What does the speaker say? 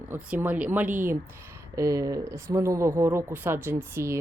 Оці малі, малі з минулого року саджанці.